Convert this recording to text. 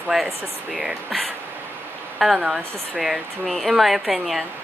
White. It's just weird. I don't know, it's just weird to me, in my opinion.